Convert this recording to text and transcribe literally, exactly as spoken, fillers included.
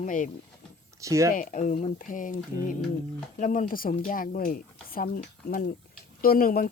ไอ้ เชื้อ แพเออมันแพงทีนี้มันแล้วมันผสมยากด้วยซ้ำมันตัวหนึ่งบาง